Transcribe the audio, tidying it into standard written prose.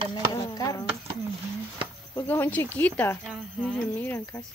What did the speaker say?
De medio la carne. Porque son chiquitas. Ni se miran casi.